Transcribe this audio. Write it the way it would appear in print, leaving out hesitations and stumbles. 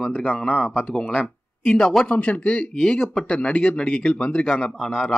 வந்திருக்காங்கன்னா பார்த்துக்கோங்களேன். இந்த அவார்ட் ஃபங்க்ஷனுக்கு ஏகப்பட்ட நடிகர் நடிகைகள் வந்திருக்காங்க. ஆனால்